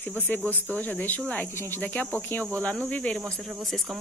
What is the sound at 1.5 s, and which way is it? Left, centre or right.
Speech, left.